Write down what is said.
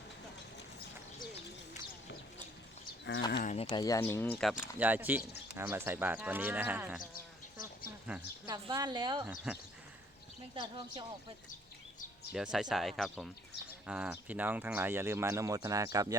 นี่ก็ย่าหนิงกับยาชิมาใส่บาตรวันนี้นะฮะ กลับบ้านแล้ว แมงตาทองจะออกไป เดี๋ยวสายๆครับผม พี่น้องทั้งหลายอย่าลืมมาอนุโมทนากับ